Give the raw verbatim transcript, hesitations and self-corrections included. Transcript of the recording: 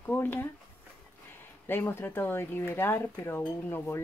Cola. La hemos tratado de liberar, pero aún no voló.